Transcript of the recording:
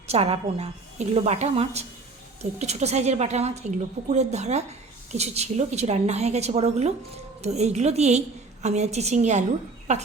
চারাপোনা। এগুলো বাটা মাছ, তো একটু ছোটো সাইজের বাটা মাছ, এগুলো পুকুরের ধরা, কিছু ছিল, কিছু রান্না হয়ে গেছে বড়োগুলো। তো এইগুলো দিয়েই আমি আর চিচিঙ্গে আলুর পাতলা।